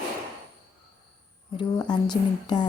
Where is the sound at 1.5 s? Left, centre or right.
Centre.